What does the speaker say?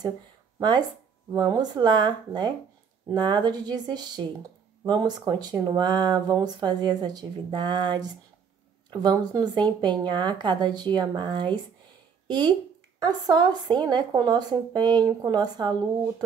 Mas vamos lá, né? Nada de desistir. Vamos continuar, vamos fazer as atividades, vamos nos empenhar cada dia mais. E é só assim, né? Com o nosso empenho, com nossa luta.